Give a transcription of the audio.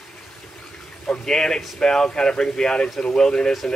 Organic smell kind of brings me out into the wilderness and